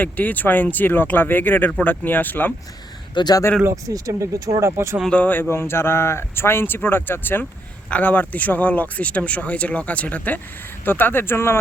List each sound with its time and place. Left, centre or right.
0.0 s speech: left
3.2 s speech: left
3.7 s speech: right
5.0 s speech: centre